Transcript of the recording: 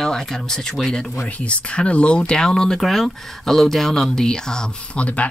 I got him situated where he's kind of low down on the ground, low down on the